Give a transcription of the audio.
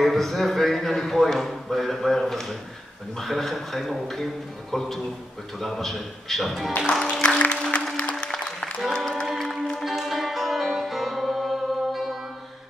וזה, והנה אני פה היום, בערב הזה. ואני מאחל לכם חיים ארוכים וכל טוב, ותודה רבה שהקשבתם.